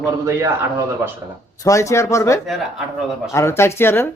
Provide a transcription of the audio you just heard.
পড়বে যাইয়া 18,500 টাকা। 6 চেয়ার পড়বে 18,500। আর 4 চেয়ারের?